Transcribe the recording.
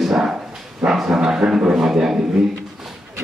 Bisa laksanakan peremajaan ini.